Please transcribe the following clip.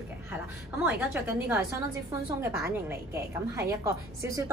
嘅，係啦。咁我而家着緊呢個係相當之寬鬆嘅版型嚟嘅，咁係一個少少。